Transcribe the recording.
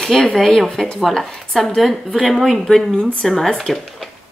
Réveille en fait, voilà. Ça me donne vraiment une bonne mine ce masque.